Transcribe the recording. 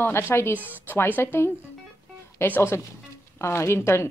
I tried this twice, I think. It's also, it didn't turn.